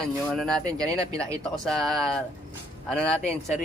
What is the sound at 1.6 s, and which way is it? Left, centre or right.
Speech, centre.